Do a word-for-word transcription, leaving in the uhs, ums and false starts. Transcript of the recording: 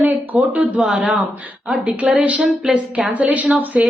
Court ద్వారా ఆ declaration plus cancellation of sale.